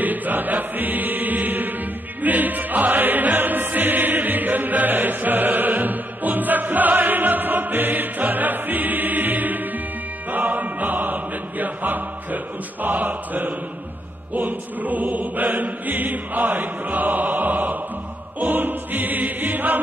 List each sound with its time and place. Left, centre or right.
0.0 s music: right
10.3 s chant: right
12.8 s choir: right
18.4 s music: right